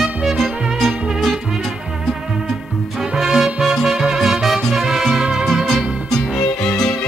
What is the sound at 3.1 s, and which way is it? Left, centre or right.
Music, centre.